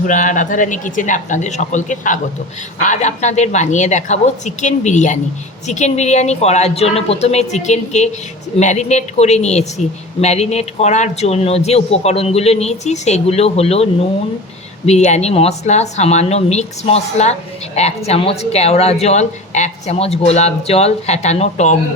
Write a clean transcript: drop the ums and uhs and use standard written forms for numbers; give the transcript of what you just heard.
বন্ধুরা, রাধারানী কিচেনে আপনাদের সকলকে স্বাগত। আজ আপনাদের বানিয়ে দেখাবো চিকেন বিরিয়ানি। চিকেন বিরিয়ানি করার জন্য প্রথমে চিকেনকে ম্যারিনেট করে নিয়েছি। ম্যারিনেট করার জন্য যে উপকরণগুলো নিয়েছি সেগুলো হলো নুন, বিরিয়ানি মশলা, সামান্য মিক্স মশলা, 1 চামচ কেওড়া জল, 1 চামচ গোলাপ জল, ফেটানো টক।